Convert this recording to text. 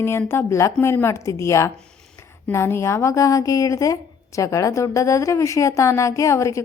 ಅಂತ ಬ್ಲ್ಯಾಕ್ ಮೇಲ್ ಮಾಡ್ತಿದ್ದೀಯಾ? ನಾನು ಯಾವಾಗ ಹಾಗೆ ಹೇಳಿದೆ? ಜಗಳ ದೊಡ್ಡದಾದರೆ ವಿಷಯ ತಾನಾಗೆ ಅವರಿಗೆ.